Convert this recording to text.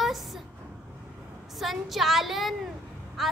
संचालन।